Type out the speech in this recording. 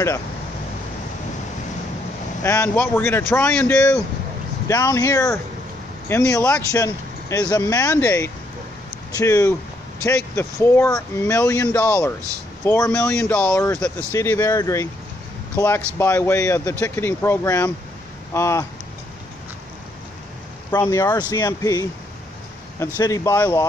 Canada. And what we're going to try and do down here in the election is a mandate to take the $4 million, $4 million that the City of Airdrie collects by way of the ticketing program from the RCMP and city bylaw.